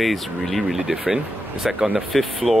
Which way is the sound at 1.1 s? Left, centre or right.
Centre.